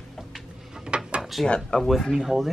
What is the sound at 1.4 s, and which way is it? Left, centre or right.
Speech, left.